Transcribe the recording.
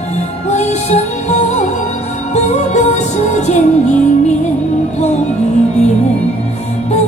为什么不过时间一面头一点？